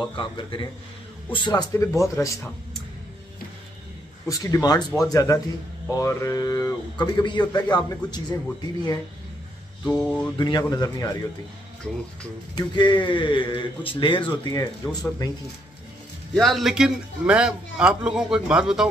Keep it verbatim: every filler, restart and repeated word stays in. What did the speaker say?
बहुत काम करते रहे। उस रास्ते पे बहुत रश था, उसकी डिमांड्स बहुत ज़्यादा थी और कभी कभी ये होता है कि आप में कुछ चीज़ें होती भी हैं तो दुनिया को नज़र नहीं आ रही होती। True true. क्योंकि कुछ लेयर्स होती हैं जो उस वक्त नहीं थी। यार, लेकिन मैं आप लोगों को एक बात बताऊं।